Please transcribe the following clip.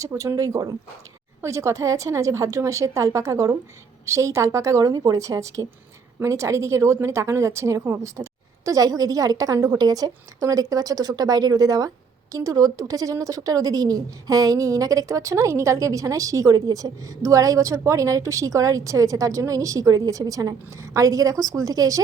প্রচণ্ডই গরম। ওই যে কথায় আছে না যে ভাদ্র মাসের তালপাকা গরম, সেই তালপাকা গরমই পড়েছে আজকে। মানে চারিদিকে রোদ, মানে তাকানো যাচ্ছে না এরকম অবস্থা। তো যাই হোক, এদিকে আরেকটা কাণ্ড ঘটে গেছে। তোমরা দেখতে পাচ্ছ তোষকটা বাইরে রোদে দেওয়া, কিন্তু রোদ উঠেছে জন্য তোষকটা রোদে দিইনি। হ্যাঁ, ইনাকে দেখতে পাচ্ছ না, ইনি কালকে বিছানায় শি করে দিয়েছে। 2-2.5 বছর পর এনার একটু শি করার ইচ্ছে হয়েছে, তার জন্য ইনি শি করে দিয়েছে বিছানায়। আর এদিকে দেখো স্কুল থেকে এসে।